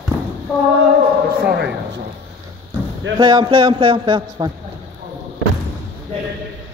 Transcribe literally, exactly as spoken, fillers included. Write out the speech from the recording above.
Five. Sorry. Play on, play on, play on, play on. It's fine.